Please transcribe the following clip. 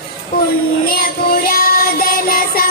പുണ്യപുരാതന.